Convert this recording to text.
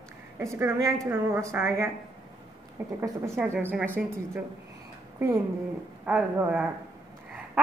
E secondo me anche una nuova saga, perché questo personaggio non si è mai sentito. Quindi, allora.